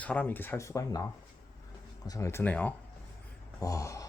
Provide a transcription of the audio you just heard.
사람이 이렇게 살 수가 있나? 그런 생각이 드네요. 와.